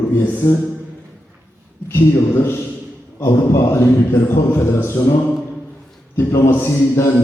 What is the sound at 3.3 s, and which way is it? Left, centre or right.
A man's voice, left.